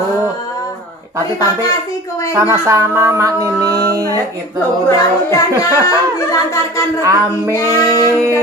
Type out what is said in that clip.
Terima kasih kuenya. Sama-sama Mak Nini gitu. Mudah-mudahan dilancarkan rezekinya. Amin.